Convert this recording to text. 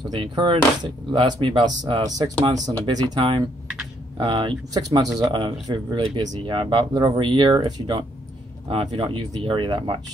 So they encourage, it lasts me about 6 months in a busy time. 6 months is if you're really busy. About a little over a year if you don't use the area that much.